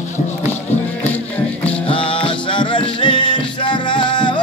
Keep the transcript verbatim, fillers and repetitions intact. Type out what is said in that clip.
سرى الليل سرى.